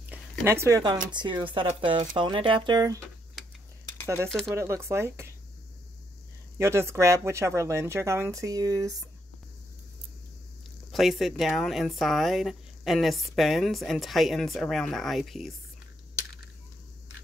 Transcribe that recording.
Next, we are going to set up the phone adapter. So this is what it looks like. You'll just grab whichever lens you're going to use, place it down inside, and this spins and tightens around the eyepiece.